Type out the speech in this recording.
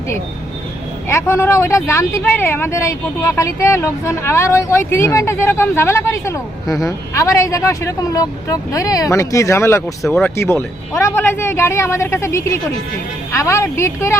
এখন ওরা ওইটা জানতে পারে আমাদের এই পটুয়াখালীতে লোকজন আবার ওই 3 পয়েন্টে যেরকম ঝামেলা করেছিল, আবার এই জায়গায় সেরকম লোক টোক ধরে। মানে কি ঝামেলা করছে ওরা, কি বলে? ওরা বলে যে গাড়ি আমাদের কাছে বিক্রি করেছে, আবার ডিট করে।